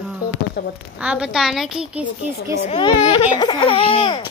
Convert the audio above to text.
आप बताना कि किस किस के स्कूल में ऐसा है।